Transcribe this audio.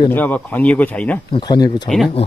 अब खनिएको छैन। खनिएको छैन।